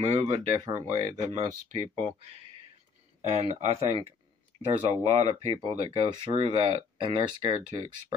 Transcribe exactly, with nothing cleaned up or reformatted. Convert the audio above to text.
Move a different way than most people. And I think there's a lot of people that go through that and they're scared to express.